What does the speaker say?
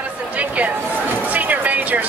Madison Dinkins, senior major,